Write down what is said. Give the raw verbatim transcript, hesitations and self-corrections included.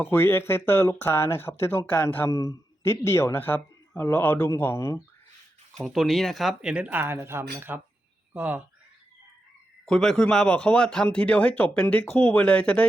มาคุย Exciter ลูกค้านะครับ ที่ต้องการทำดิสเดี่ยวนะครับ เราเอาดุมของ ของตัวนี้นะครับ เอ็น เอส อาร์ นะทำนะครับ ก็ คุยไปคุยมาบอกเขาว่าทำทีเดียวให้จบเป็นดิสคู่ไปเลยจะได้